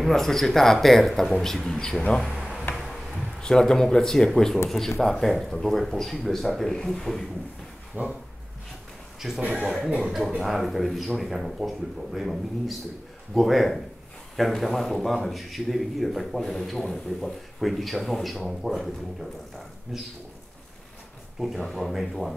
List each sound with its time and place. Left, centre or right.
0.0 s a man's voice: centre
2.7 s a sound: centre
3.3 s a man's voice: centre
7.9 s speech: right
9.2 s a man's voice: centre
9.8 s speech: centre
10.4 s a man's voice: centre
19.9 s speech: centre
21.4 s a man's voice: centre